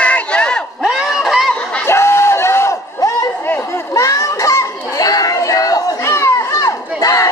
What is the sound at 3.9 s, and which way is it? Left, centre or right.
Children playing, left.